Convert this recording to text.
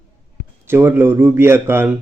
చివర్లో రూబియా ఖాన్.